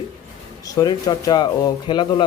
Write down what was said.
শরীরচর্চা ও খেলাধুলা।